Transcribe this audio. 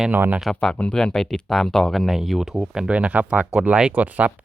น่นอนนะครับ ฝากเพื่อนๆไปติดตามต่อกันใน YouTube กันด้วยนะครับ ฝากกดไลค์กด sub